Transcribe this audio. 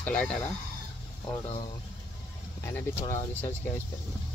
Light आ रहा है। और मैंने भी थोड़ा रिसर्च किया इस पर।